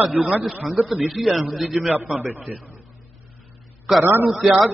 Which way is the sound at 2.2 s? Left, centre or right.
Right.